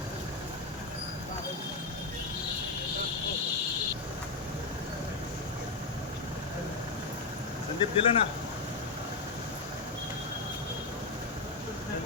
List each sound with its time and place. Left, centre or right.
7.8 s speech: left